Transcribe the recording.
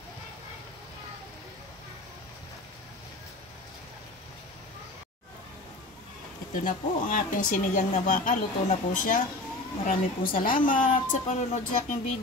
Ito na po ang ating sinigang na baka. Luto na po siya. Marami pong salamat sa panonood sa aking video.